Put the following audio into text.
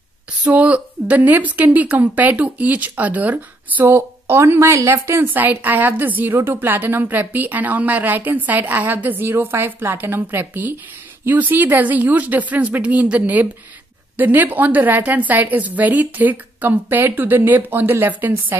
So the nibs can be compared to each other. So on my left hand side, I have the 02 Platinum Preppy, and on my right hand side, I have the 05 Platinum Preppy. You see there's a huge difference between the nib. The nib on the right hand side is very thick compared to the nib on the left hand side.